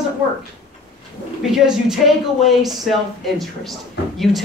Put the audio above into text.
Work. Because you take away self-interest. You